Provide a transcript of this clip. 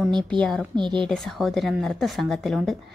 ഉണ്ണി PR-ഉം മീരയുടെ സഹോദരനും നൃത്തസംഘത്തിലുണ്ട്.